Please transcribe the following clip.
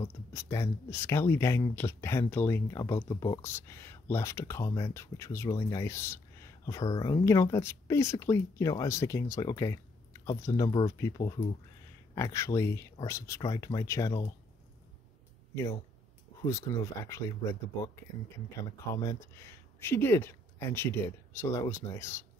Scally-dandling about the books left a comment, which was really nice of her. And, you know, that's basically, you know, I was thinking, it's like, okay, of the number of people who actually are subscribed to my channel, you know, who's going to have actually read the book and can kind of comment. She did, and she did. So that was nice.